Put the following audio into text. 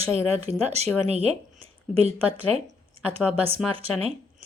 ಇರೋದ್ರಿಂದ ಶಿವನಿಗೆ ಬಿಲ್ಪತ್ರೆ ಅಥವಾ ಭಸ್ಮಾರ್ಚನೆ.